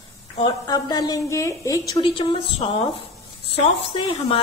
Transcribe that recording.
और अब डालेंगे 1 छोटी चम्मच सौंफ। सौंफ से हमारा